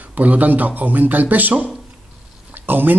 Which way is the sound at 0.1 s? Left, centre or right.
Right.